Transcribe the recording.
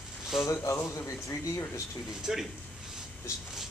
So are those gonna be 3D or just 2D? 2D. Just.